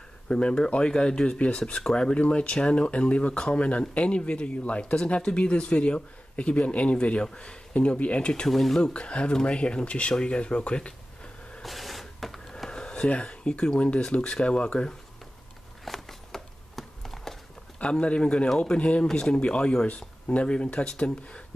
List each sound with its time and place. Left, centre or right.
0.3 s speech: centre
8.5 s speech: centre
8.9 s speech: left
11.6 s printer: centre
12.6 s a sound: centre
13.1 s speech: left
15.8 s a sound: centre
17.7 s speech: left